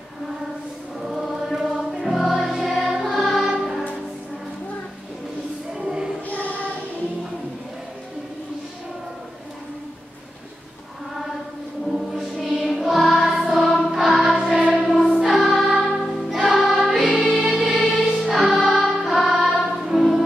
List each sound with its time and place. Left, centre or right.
1.0 s choir: centre
1.8 s music: centre
5.7 s a sound: centre
6.2 s child singing: left
12.1 s music: centre